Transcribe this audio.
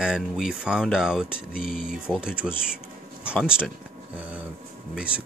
And we found out the voltage was constant. Basically.